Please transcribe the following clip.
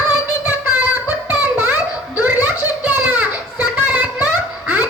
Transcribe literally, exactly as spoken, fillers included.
काळा कुट्ट अंधार दुर्लक्षित केला. सकारात्मक.